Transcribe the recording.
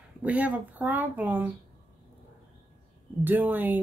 We have a problem doing